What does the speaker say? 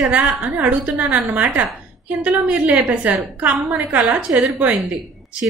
కదా అని అడుగుతున్నాను అన్నమాట. ఇంతలో మీరు లేపేశారు. కమ్మని కళ చెదిరిపోయింది.